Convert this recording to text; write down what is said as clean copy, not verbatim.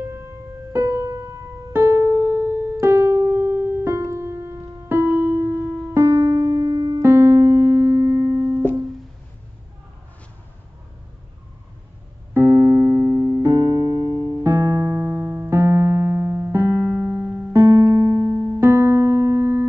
(no speech)